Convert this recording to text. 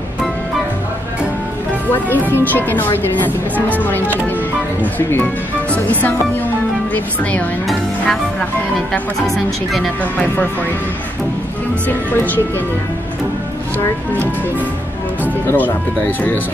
What if yung chicken na order natin? Kasi mas mura yung chicken eh. Oh, sige. So, isang yung ribs na yon, half rack yun eh. Tapos isang chicken na to, 440. Yung simple chicken lang. Dark meat din. Roasted. Pero wala appetizer, yes.